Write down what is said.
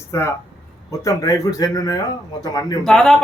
పిస్తా, మొత్తం dry fruits ఎన్ని ఉన్నాయో మొత్తం అన్ని ఉంటాయి. దాదాపు.